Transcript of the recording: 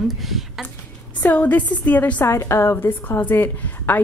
So this is the other side of this closet. I